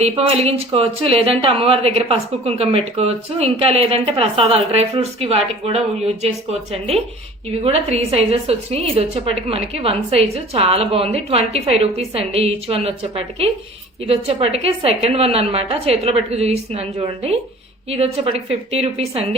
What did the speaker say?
దీపం వెలిగించుకోవచ్చు, లేదంటే అమ్మవారి దగ్గర పసుపు కుంకుమ పెట్టుకోవచ్చు, ఇంకా లేదంటే ప్రసాదాలు డ్రై ఫ్రూట్స్ కి వాటికి కూడా యూజ్ చేసుకోవచ్చు అండి. ఇవి కూడా 3 సైజెస్ వచ్చినాయి. ఇది వచ్చేప్పటికి మనకి 1 సైజు చాలా బాగుంది. 25 రూపీస్ అండి ఈచ్ వన్ వచ్చేప్పటికి. ఇది వచ్చేప్పటికి సెకండ్ వన్ అనమాట. చేతిలో పెట్టుకు చూపిస్తున్నాను చూడండి. ఇది వచ్చేప్పటికి 50 రూపీస్ అండి.